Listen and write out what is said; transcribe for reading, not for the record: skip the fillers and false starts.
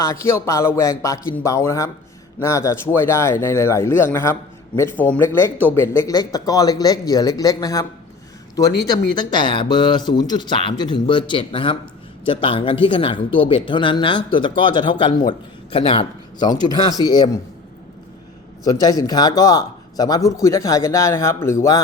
ลาเคี่ยวปลาระแวงปลากินเบานะครับ น่าจะช่วยได้ในหลาย ๆ เรื่องนะครับ เม็ดโฟมเล็ก ๆ ตัวเบ็ดเล็ก ๆ ตะกร้อเล็ก ๆ เหยื่อเล็ก ๆ นะครับ ตัวนี้จะมีตั้งแต่เบอร์ 0.3 จนถึงเบอร์ 7 นะครับ จะต่างกันที่ขนาดของตัวเบ็ดเท่านั้นนะ ตัวตะกร้อจะเท่ากันหมดขนาด 2.5 cm สนใจสินค้าก็สามารถพูดคุยทักทายกันได้นะครับ หรือว่า